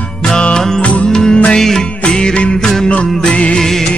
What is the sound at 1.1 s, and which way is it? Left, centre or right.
Music, centre.